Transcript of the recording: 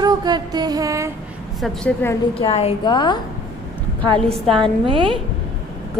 शुरू करते हैं। सबसे पहले क्या आएगा? खाली स्थान में।